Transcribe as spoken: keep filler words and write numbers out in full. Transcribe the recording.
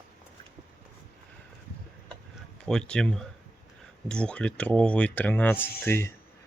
Потім двохлітровий тринадцятий.